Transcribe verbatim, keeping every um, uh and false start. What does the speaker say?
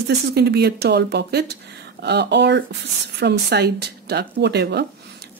This is going to be a tall pocket, uh, or from side tuck, whatever.